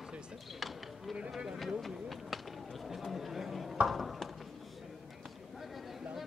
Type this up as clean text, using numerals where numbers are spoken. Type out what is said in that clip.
¿Sí viste?